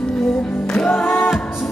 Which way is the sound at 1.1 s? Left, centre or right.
Centre.